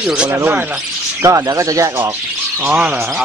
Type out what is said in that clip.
อยู่ด้วยกันได้ล่ะ ก็เดี๋ยวก็จะแยกออก อ๋อเหรอ